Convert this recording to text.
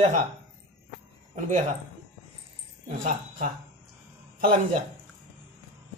খা, বইয়া খা, খা, খা, ফালানি যা।